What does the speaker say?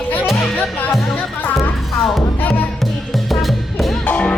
Khép lung ta khảu khép kin săm khép.